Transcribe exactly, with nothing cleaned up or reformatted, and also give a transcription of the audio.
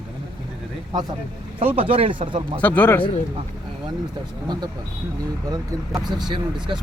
ಗಮನಕ್ಕೆ ತಂದಿದ್ದೀರಿ. ಹಾಂ ಸರ್, ಸ್ವಲ್ಪ ಜೋರು ಹೇಳಿ ಸರ್, ಸ್ವಲ್ಪ. ಸ್ವಲ್ಪ ಜೋರು ಹೇಳಿ. ಒಂದು ನಿಮಿಷ ತಡ್ರಿ ಹನುಮಂತಪ್ಪ, ನೀವು ಬರೋದಕ್ಕಿಂತ ಆಫೀಸರ್ ಸೇರಿ ಡಿಸ್ಕಸ್.